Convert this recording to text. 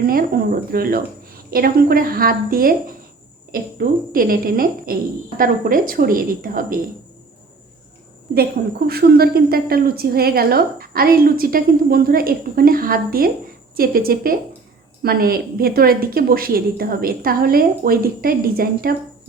নেওয়ার অনুরোধ রইল। এরকম করে হাত দিয়ে একটু টেনে টেনে এই তার উপরে ছড়িয়ে দিতে হবে। দেখুন খুব সুন্দর কিন্তু একটা লুচি হয়ে গেল। আর এই লুচিটা কিন্তু বন্ধুরা একটুখানি হাত দিয়ে চেপে চেপে মানে ভেতরের দিকে বসিয়ে দিতে হবে, তাহলে ওই দিকটায় ডিজাইনটা।